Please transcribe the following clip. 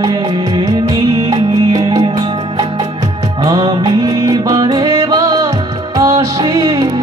নিয়ে আমি বারে বার আসি।